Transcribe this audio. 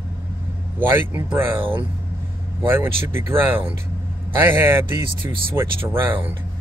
White and brown. White one should be ground. I had these two switched around.